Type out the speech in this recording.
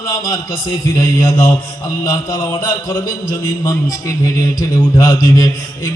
আমার কাছে ফিরাইয়া দাও। আল্লাহ তাআলা অর্ডার করবেন, জমিন মানুষকে ভেড়ে ঠেলে উঠা দিবে। এই।